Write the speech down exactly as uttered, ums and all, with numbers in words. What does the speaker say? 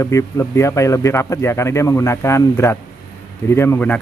Lebih, lebih apa ya, lebih rapat ya, karena dia menggunakan drat. Jadi dia menggunakan